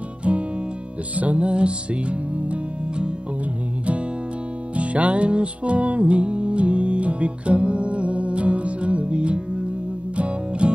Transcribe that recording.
The sun I see only shines for me because of you.